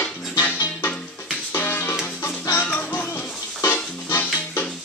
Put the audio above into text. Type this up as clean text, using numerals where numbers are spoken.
Sometimes I roam.